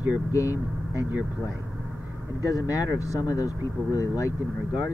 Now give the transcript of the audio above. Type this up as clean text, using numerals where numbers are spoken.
Your game and your play. And it doesn't matter if some of those people really liked him and regarded